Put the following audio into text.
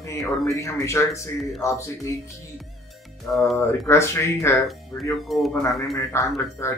और मेरी हमेशा से आपसे एक ही रिक्वेस्ट रही है, वीडियो को बनाने में टाइम लगता है।